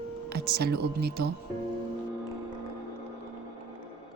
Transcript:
At sa loob nito,